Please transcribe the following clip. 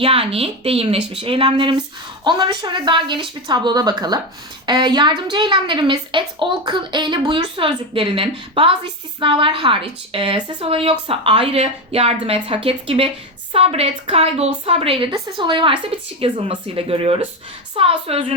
Yani deyimleşmiş eylemlerimiz. Onları şöyle daha geniş bir tabloda bakalım. Yardımcı eylemlerimiz et, ol, kıl, eyle, buyur sözcüklerinin bazı istisnalar hariç ses olayı yoksa ayrı, yardım et, hak et gibi, sabret, kaydol, sabreyle de ses olayı varsa bitişik yazılmasıyla görüyoruz. Sağ ol sözcüğünü